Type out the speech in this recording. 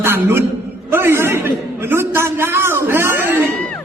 ต่างนุษย์เฮ้ย มนุษย์ต่างดาวเฮ้ย